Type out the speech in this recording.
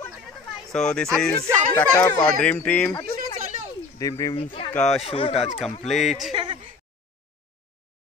So this is pack up और dream team का shoot आज कंप्लीट।